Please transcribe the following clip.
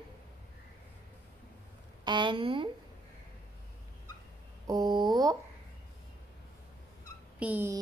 N O P.